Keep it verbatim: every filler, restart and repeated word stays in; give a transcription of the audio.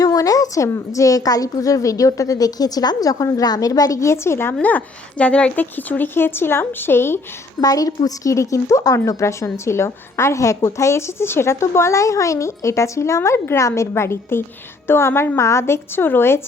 মনে আছে যে কালী পুজোর ভিডিওটাতে দেখিয়েছিলাম, যখন গ্রামের বাড়ি গিয়েছিলাম না, যাদের বাড়িতে খিচুড়ি খেয়েছিলাম, সেই বাড়ির পুচকিরই কিন্তু অন্নপ্রাশন ছিল। আর হ্যাঁ, কোথায় এসেছে সেটা তো বলাই হয়নি, এটা ছিল আমার গ্রামের বাড়িতেই। তো আমার মা দেখছো রয়েছে।